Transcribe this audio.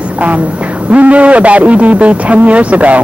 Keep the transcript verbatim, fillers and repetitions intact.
Um, we knew about E D B ten years ago.